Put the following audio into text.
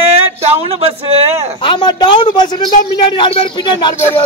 Town bus. ஆமா, town bus இருந்தா முன்னாடி 4 பேர், பின்னாடி 4 பேர்.